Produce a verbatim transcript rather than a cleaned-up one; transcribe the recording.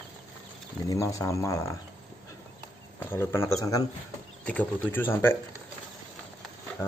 Minimal sama lah. Nah, kalau penetasan kan tiga puluh tujuh sampai.